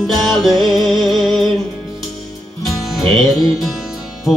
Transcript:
Dollars headed.